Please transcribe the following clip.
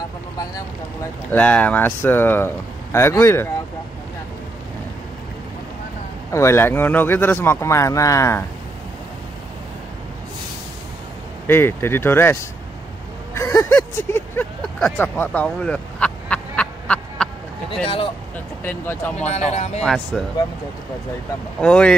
Penumpangnya udah mulai banyak. Lah, masuk. Ayo kuwi lho. Udah banyak. Wah, lah ngono kuwi terus mau kemana? Jadi Dores. Kacamatamu lho. Ini kalau Kekeden kacamata. Masuk. Berubah menjadi baja hitam, Pak. Oh.